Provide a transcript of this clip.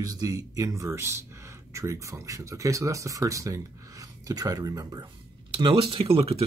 Use the inverse trig functions. Okay, so that's the first thing to try to remember. Now let's take a look at this.